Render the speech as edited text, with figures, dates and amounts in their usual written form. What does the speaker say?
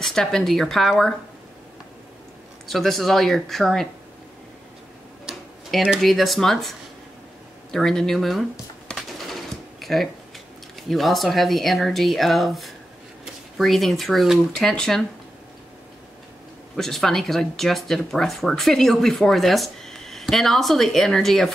Step into your power. So this is all your current energy this month during the new moon. Okay. You also have the energy of breathing through tension, which is funny because I just did a breath work video before this. And also the energy of